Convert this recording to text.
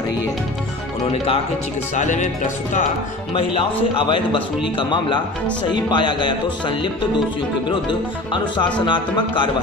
रही है। उन्होंने कहा कि चिकित्सालय में प्रसूता महिलाओं से अवैध वसूली का मामला सही पाया गया तो संलिप्त दोषियों के विरुद्ध अनुशासनात्मक कार्रवाई।